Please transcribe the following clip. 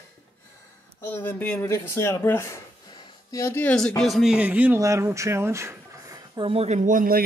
Other than being ridiculously out of breath, the idea is it gives me a unilateral challenge where I'm working one leg.